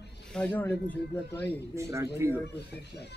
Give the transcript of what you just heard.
Ah, yo no le puse el plato ahí. Tranquilo.